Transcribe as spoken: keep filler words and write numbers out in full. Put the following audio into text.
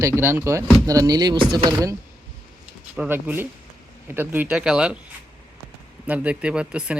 গ্রান কয়, আপনারা নিলেই বুঝতে পারবেন প্রোডাক্টগুলি। এটা দুইটা কালার আপনারা দেখতে পাচ্ছেন।